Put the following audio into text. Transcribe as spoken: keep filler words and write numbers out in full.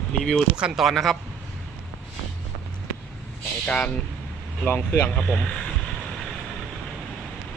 รีวิวทุกขั้นตอนนะครับ ของการ ลองเครื่องครับผม